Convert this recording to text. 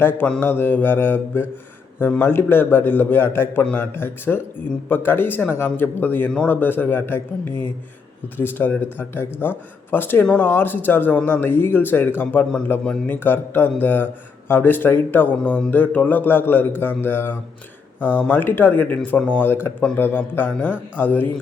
Attack பண்ணது வேறு multiplayer பேட்டிலில் போய் அட்டாக் பண்ண அட்டாக்ஸு. இப்போ கடைசியாக நான் காமிக்க போகிறது என்னோடய பேஸை அட்டாக் பண்ணி 3 ஸ்டார் எடுத்த அட்டாக் தான். ஃபஸ்ட்டு என்னோடய ஆர்சி சார்ஜை வந்து அந்த ஈகிள் சைடு கம்பார்ட்மெண்ட்டில் பண்ணி கரெக்டாக அந்த அப்படியே ஸ்ட்ரைட்டாக கொண்டு வந்து 12 ஓ கிளாக்கில் இருக்க அந்த multi target inferno அதை கட் பண்ணுறது தான் பிளானு. அது வரைக்கும்.